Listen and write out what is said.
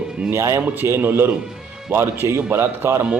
న్యాయము చేయనొల్లరు. వారు చేయు బలాత్కారము.